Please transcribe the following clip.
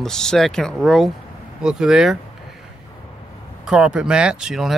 The second row, look there. Carpet mats. You don't